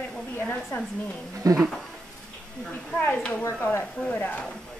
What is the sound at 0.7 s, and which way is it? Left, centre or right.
Speech, left.